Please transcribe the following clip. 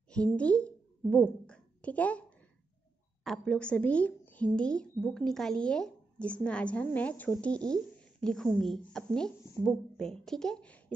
Hindi book. ठीक है, आप लोग सभी हिंदी बुक निकालिए जिसमें आज मैं छोटी ई लिखूंगी अपने बुक पे। ठीक है।